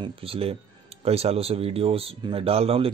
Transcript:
पिछले कई सालों से वीडियोस में डाल रहा हूँ, लेकिन।